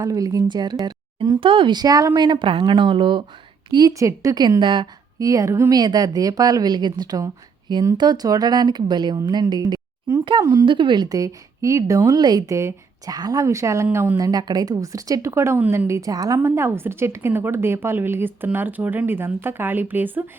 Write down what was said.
వెలిగించారు. ఎంతో విశాలమైన ప్రాంగణంలో ఈ చెట్టు కింద ఈ అరుగు మీద దీపాలు వెలిగించడం ఎంతో చూడడానికి భలే ఉందండి. ఇంకా ముందుకు వెళితే ఈ డౌన్లో అయితే చాలా విశాలంగా ఉందండి. అక్కడైతే ఉసిరి చెట్టు కూడా ఉందండి. చాలామంది ఆ ఉసిరి చెట్టు కింద కూడా దీపాలు వెలిగిస్తున్నారు. చూడండి, ఇదంతా ఖాళీ ప్లేసు.